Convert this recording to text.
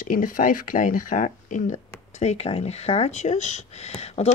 In de twee kleine gaatjes. Want dat